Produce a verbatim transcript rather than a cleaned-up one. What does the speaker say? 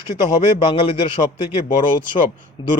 অনুষ্ঠিত হবে বাঙালিদের সবথেকে বড় উৎসব।